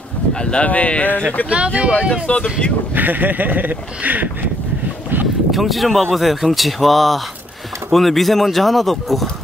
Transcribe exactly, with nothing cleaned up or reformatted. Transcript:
I love it. Man, look at the view. I just saw the view. 경치 좀 봐보세요. 경치. 와, 오늘 미세먼지 하나도 없고.